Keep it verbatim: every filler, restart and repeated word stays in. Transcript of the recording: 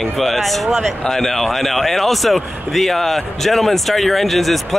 But I love it. I know, I know. And also, the uh, Gentlemen Start Your Engines is playing.